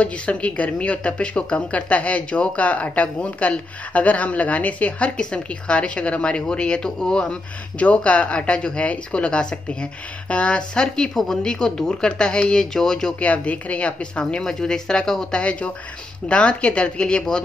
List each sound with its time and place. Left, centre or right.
0.0 s speech: centre